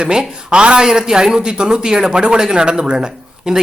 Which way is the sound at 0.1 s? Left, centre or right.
Centre.